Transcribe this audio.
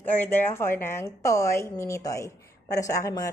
Order ako ng toy, mini toy, para sa aking mga